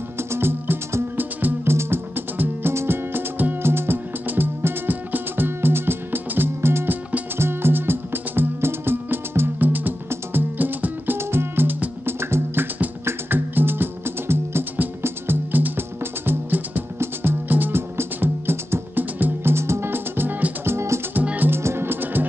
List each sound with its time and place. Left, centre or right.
0.3 s music: right
19.5 s music: right
20.6 s music: right
21.1 s music: right
21.5 s music: right